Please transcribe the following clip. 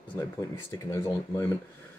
There's no point in me sticking those on at the moment.